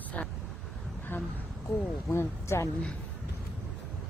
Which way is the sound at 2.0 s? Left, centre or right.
Left.